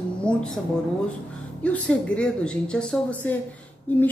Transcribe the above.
Muito saboroso. E o segredo, gente, é só você ir